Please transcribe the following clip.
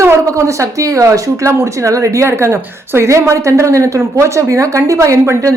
ஒரு பக்கம் வந்து சக்தி ஷூட்லாம் முடிச்சு நல்லா ரெடியாக இருக்காங்க. ஸோ இதே மாதிரி தென்றல் நினைத்தலும் போச்சு அப்படின்னா கண்டிப்பாக என் பண்ணிட்டு.